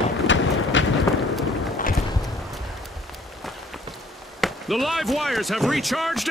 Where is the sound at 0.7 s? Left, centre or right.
Left.